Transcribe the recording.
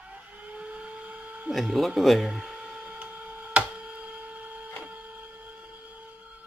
Hey, look at there.